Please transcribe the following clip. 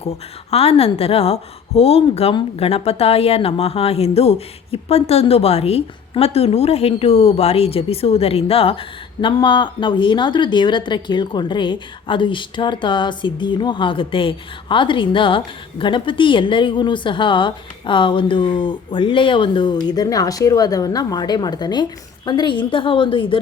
ಆ ನಂತರ ಓಂ ಗಂ ಗಣಪತಾಯ ನಮಃ ಎಂದು 21 ಬಾರಿ ಮತ್ತು 108 ಬಾರಿ ಜಪಿಸುವುದರಿಂದ ನಾವು ಏನಾದರೂ ದೇವರ ಹತ್ರ ಕೇಳಿಕೊಂಡ್ರೆ ಅದು ಇಷ್ಟಾರ್ಥ ಸಿದ್ಧಿಯೂ ಆಗುತ್ತೆ. ಆದ್ದರಿಂದ ಗಣಪತಿ ಎಲ್ಲರಿಗೂ ಸಹ ಒಂದು ಒಳ್ಳೆಯ ಒಂದು ಇದನ್ನೇ ಆಶೀರ್ವಾದವನ್ನು ಮಾಡೇ ಮಾಡ್ತಾನೆ. ಅಂದರೆ ಇಂತಹ ಒಂದು.